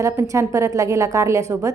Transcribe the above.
पण छान परतला गेला कारल्यासोबत.